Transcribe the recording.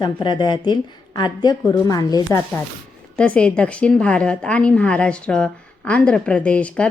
संप्रदायातील आद्य गुरु मानले जातात. तसेच दक्षिण भारत आणि महाराष्ट्र, आंध्र प्रदेश.